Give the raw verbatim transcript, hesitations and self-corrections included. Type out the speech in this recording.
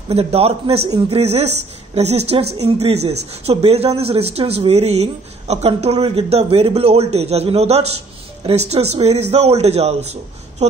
When the darkness increases, resistance increases. So based on this resistance varying, a controller will get the variable voltage. As we know that resistance varies the voltage also. So